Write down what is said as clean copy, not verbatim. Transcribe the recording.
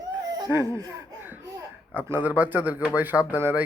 আপনাদের বাচ্চাদেরকেও ভাই সাবধানে।